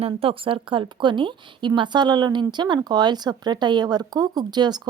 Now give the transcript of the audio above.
అంతా ఒకసారి కలుపుకొని ఈ మసాలాలో నుంచి మనకు ఆయిల్ సపరేట్ అయ్యే వరకు కుక్ చేసుకో.